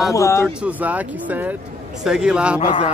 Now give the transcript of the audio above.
Dr. Tsuzaki, certo? Segue lá, rapaziada.